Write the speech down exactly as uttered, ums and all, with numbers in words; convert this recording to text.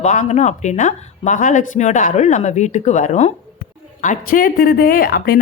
வாங்கணும் அப்படின்னா மகாலட்சுமியோட அருள் நம்ம வீட்டுக்கு வரும். அட்சய திருதியை அப்படின்னு.